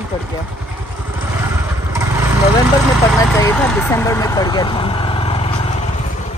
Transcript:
पड़ गया। नवंबर में पड़ना चाहिए था, दिसंबर में पड़ गया ठंड।